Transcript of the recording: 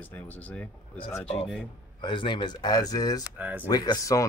His name was his name? His IG name? His name is Aziz Wicasona.